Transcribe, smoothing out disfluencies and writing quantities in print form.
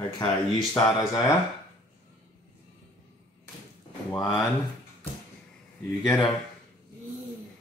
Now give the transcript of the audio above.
Okay, you start, Isaiah. One. You get him.